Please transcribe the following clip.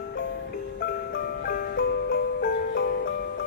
(no speech)